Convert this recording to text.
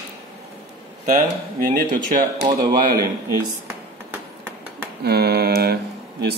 Then we need to check all the wiring is